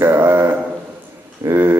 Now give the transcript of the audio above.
А